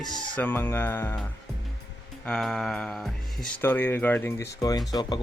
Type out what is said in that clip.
Sa mga history regarding this coin. So pag